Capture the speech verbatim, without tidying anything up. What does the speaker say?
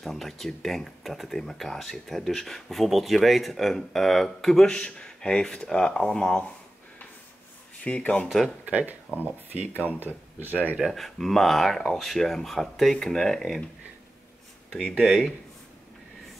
Dan dat je denkt dat het in elkaar zit. Hè. Dus bijvoorbeeld, je weet, een uh, kubus heeft uh, allemaal vierkante, kijk, allemaal vierkante zijden. Maar als je hem gaat tekenen in drie D,